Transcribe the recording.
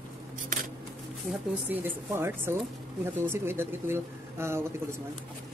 We have to see this part, so we have to situate that it will, what we call this one?